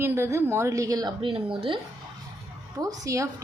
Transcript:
ன்றது மாறிலிகள் அப்படின்னும் போது, இப்போது சி ஆஃப்.